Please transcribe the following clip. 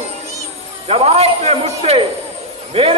जब आपने मुझसे मेरे।